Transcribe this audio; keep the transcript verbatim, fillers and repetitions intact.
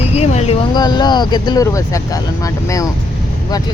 దిగి మళ్ళీ ఒంగోలులో గిద్దలూరు బస్సు ఎక్కాలన్నమాట మేము. గొట్ల.